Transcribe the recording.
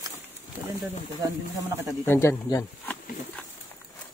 Dalhin, dalhin. Saan din sama na kita dito? Yan, dyan, dyan.